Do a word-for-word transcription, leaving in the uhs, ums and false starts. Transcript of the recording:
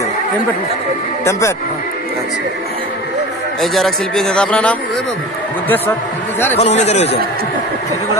টেম্পেট। আচ্ছা, এই যে আর এক শিল্পী আছে, আপনার নাম? বুদ্ধেশ্বর। কোন ভূমিকা রয়েছে?